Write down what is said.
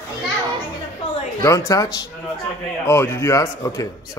Now I'm gonna follow you. Don't touch? No, it's okay. Yeah. Oh, did you ask? Okay.